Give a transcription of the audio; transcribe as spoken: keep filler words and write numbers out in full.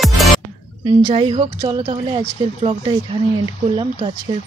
যাই হোক, চলো তাহলে আজকের ব্লগটা এখানে এন্ড করলাম। তো আজকের।